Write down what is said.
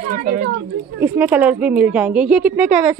इसमें कलर्स भी मिल जाएंगे। ये कितने का है वैसे?